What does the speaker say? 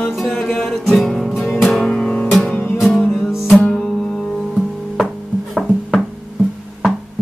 I gotta take it on the other side.